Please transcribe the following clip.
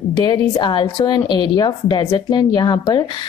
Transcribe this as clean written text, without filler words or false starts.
There is also an area of desert land. यहाँ पर